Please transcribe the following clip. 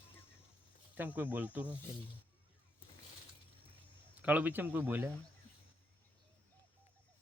ચમ કોઈ બોલતું નથી? કાળુ બી ચમ કોઈ બોલ્યા?